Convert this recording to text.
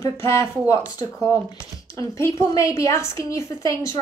Prepare for what's to come. And people may be asking you for things.